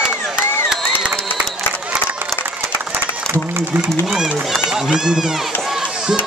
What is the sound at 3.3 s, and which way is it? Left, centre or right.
Speech, right.